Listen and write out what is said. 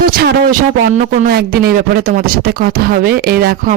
তো ছাড়ো এসব, অন্য কোনো একদিন এই ব্যাপারে তোমাদের সাথে কথা হবে। এই দেখো।